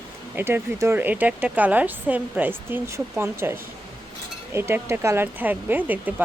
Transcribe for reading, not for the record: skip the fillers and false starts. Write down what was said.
এটার ভিতর এটা একটা colour, same price 350। এটা একটা কালার থাকবে, দেখতে।